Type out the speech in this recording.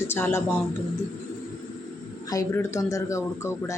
చాలా బాగుంటుంది. హైబ్రిడ్ తొందరగా ఉడకవు కూడా.